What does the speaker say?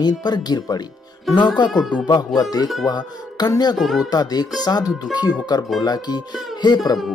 पर गिर पड़ी। नौका को डूबा हुआ देख वह कन्या को रोता देख साधु दुखी होकर बोला कि हे प्रभु।